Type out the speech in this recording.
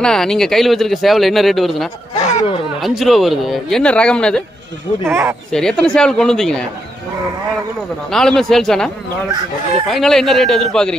அண்ணா, நீங்கள் கையில் வச்சிருக்க சேவல் என்ன ரேட் வருதுண்ணா? 5 ரூபா வருது. என்ன ரகம்ண்ணா இது? சரி, எத்தனை சேவல் கொண்டு வந்தீங்கண்ணா? நாலுமே சேல்ஸ் ஆண்ணா? இது ஃபைனலாக என்ன ரேட் எதிர்பார்க்குறீங்க?